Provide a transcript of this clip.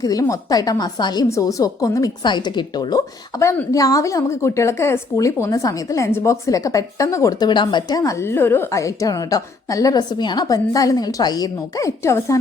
ഇതിൽ മൊത്തമായിട്ട് ആ മസാലയും സോസും ഒക്കെ ഒന്ന് മിക്സ് ആയിട്ട് കിട്ടുള്ളൂ. അപ്പം രാവിലെ നമുക്ക് കുട്ടികളൊക്കെ സ്കൂളിൽ പോകുന്ന സമയത്ത് ലഞ്ച് ബോക്സിലൊക്കെ പെട്ടെന്ന് കൊടുത്തു വിടാൻ പറ്റിയ നല്ലൊരു ഐറ്റമാണ് കേട്ടോ. നല്ല റെസിപ്പിയാണ്. അപ്പോൾ എന്തായാലും നിങ്ങൾ ട്രൈ ചെയ്ത് നോക്കുക. ഏറ്റവും അവസാനം.